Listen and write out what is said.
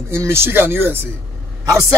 In Michigan, USA, have said.